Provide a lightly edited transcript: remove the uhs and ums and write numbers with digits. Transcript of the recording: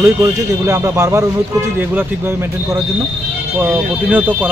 ভালোই করেছে, যেগুলো আমরা বারবার অনুরোধ করছি যে এগুলো ঠিকভাবে মেনটেন করার জন্য প্রতিনিয়ত করা।